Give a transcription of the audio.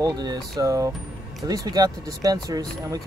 Old it is, so at least we got the dispensers and we can.